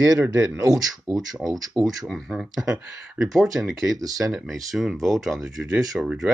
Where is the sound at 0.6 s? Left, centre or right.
Right.